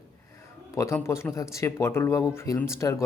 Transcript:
প্রথম প্রশ্ন থাকছে, পটলবাবু ফিল্ম স্টার।